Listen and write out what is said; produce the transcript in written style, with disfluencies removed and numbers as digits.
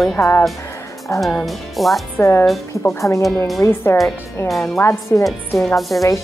We have lots of people coming in doing research and lab students doing observations.